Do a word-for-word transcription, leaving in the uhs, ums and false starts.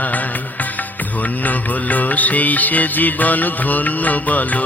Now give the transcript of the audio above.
ধন্য হলো সেই সে জীবন, ধন্য বলো।